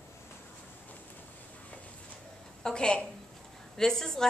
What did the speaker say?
Okay, this is